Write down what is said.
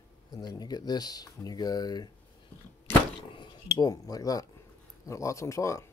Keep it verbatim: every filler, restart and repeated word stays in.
And then you get this and you go boom, like that, and it lights on fire.